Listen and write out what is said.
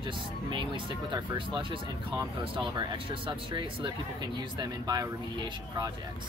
Just mainly stick with our first flushes and compost all of our extra substrate so that people can use them in bioremediation projects.